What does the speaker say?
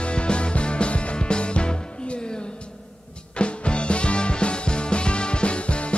Yeah.